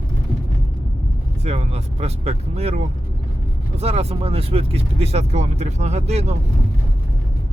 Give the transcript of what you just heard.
Це у нас проспект Миру. Зараз у мене швидкість 50 км на годину.